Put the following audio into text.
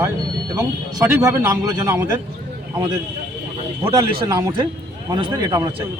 এবং সঠিকভাবে নামগুলো যেন আমাদের ভোটার লিস্টে নাম ওঠে মানুষদের, এটা আমরা চাই।